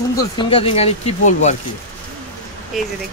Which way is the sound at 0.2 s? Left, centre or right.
Centre.